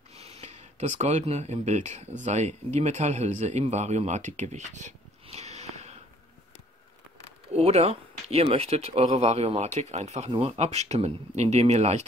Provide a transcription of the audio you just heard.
Das Goldene im Bild sei die Metallhülse im Variomatik-Gewicht. Oder ihr möchtet eure Variomatik einfach nur abstimmen, indem ihr leicht